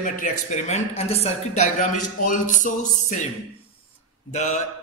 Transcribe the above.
Experiment, and the circuit diagram is also same. The